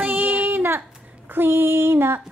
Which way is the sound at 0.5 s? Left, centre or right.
Right.